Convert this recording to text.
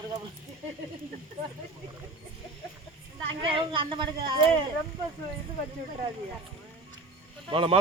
அங்கே அவங்க அந்த மாடுக்கு. ரொம்ப இது வச்சு விட்டுறாதீங்க. மாலை.